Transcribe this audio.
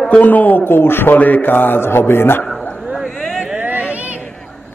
কোনো কৌশলে কাজ হবে না।